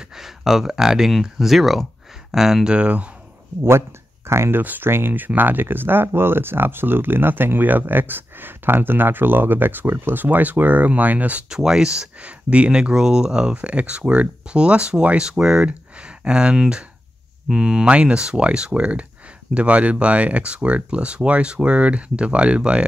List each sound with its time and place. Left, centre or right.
0.2 s speech: centre
4.3 s speech: right
4.6 s speech: right
11.5 s speech: centre
12.2 s speech: right